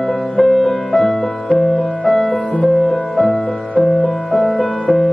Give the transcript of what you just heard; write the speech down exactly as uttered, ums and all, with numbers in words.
(no speech)